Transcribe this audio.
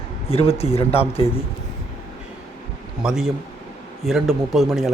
22ஆம் தேதி மதியம் 2:30 மணி.